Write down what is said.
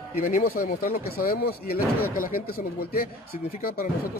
Y venimos a demostrar lo que sabemos y el hecho de que la gente se nos voltee significa para nosotros.